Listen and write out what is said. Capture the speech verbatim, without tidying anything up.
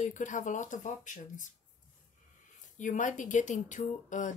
You could have a lot of options. You might be getting two uh,